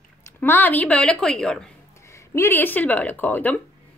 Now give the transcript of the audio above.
Maviyi böyle koyuyorum. Bir yeşil böyle koydum.